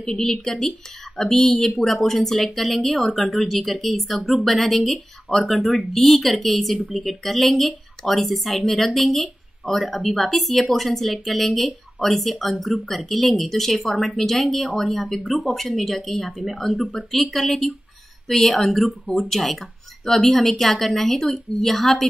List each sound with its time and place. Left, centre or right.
0.0 s a woman's voice: centre
15.0 s speech: left
15.5 s a woman's voice: centre